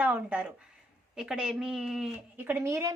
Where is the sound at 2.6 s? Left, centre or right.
Right.